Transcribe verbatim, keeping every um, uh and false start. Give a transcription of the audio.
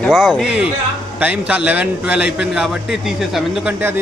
Wow. Time చాలా eleven twelve అయిపోయింది కాబట్టి తీసేసాం, ఎందుకంటే అది.